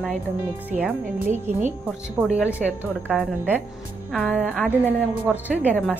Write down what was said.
നന്നായിട്ടൊന്ന് മിക്സ് ചെയ്യാം. ഇതിലേക്ക് ഇനി കുറച്ച് പൊടികൾ ചേർത്ത് കൊടുക്കാനുണ്ട്. ആദ്യം തന്നെ നമുക്ക് കുറച്ച് ഗരം